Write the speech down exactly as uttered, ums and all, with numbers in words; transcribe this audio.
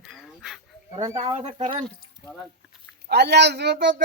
Current આવે છે, current. અલ્યા, જો તો.